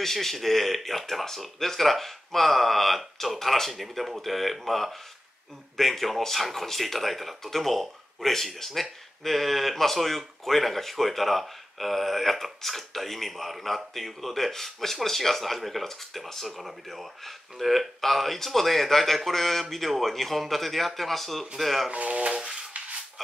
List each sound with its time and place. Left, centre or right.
0.0 s speech: centre
3.7 s speech: centre
16.5 s speech: centre
21.9 s speech: right